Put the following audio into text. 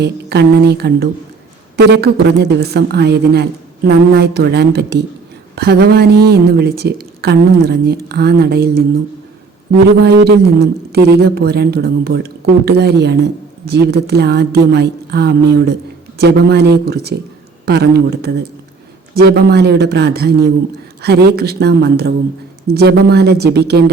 കണ്ണനെ കണ്ടു. തിരക്ക് കുറഞ്ഞ ദിവസം ആയതിനാൽ നന്നായി തൊഴാൻ പറ്റി. ഭഗവാനേ എന്ന് വിളിച്ച് കണ്ണു നിറഞ്ഞ് ആ നടയിൽ നിന്നു. ഗുരുവായൂരിൽ നിന്നും തിരികെ പോരാൻ തുടങ്ങുമ്പോൾ കൂട്ടുകാരിയാണ് ജീവിതത്തിൽ ആദ്യമായി ആ അമ്മയോട് ജപമാലയെക്കുറിച്ച് പറഞ്ഞുകൊടുത്തത്. ജപമാലയുടെ പ്രാധാന്യവും ഹരേ കൃഷ്ണ മന്ത്രവും ജപമാല ജപിക്കേണ്ട.